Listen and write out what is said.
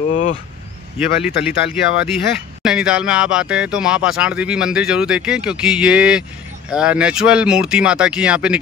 तो ये वाली तल्लीताल की आबादी है। नैनीताल में आप आते हैं तो महापाषाण देवी मंदिर जरूर देखें, क्योंकि ये नेचुरल मूर्ति माता की यहाँ पे।